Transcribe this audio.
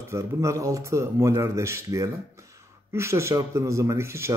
var. Bunları 6 molar eşitleyelim. 3 ile çarptığımız zaman 2 çarpı